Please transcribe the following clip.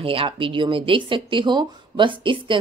है। आप वीडियो में देख सकते हो। बस इस।